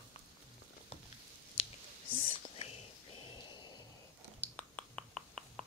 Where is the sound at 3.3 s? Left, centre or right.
Centre.